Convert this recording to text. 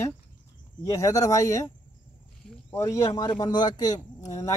ये हैदर भाई है और ये हमारे वन विभाग के।